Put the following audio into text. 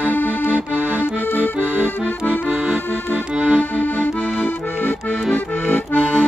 (no speech)